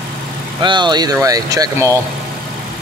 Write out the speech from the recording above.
Well, either way, check them all.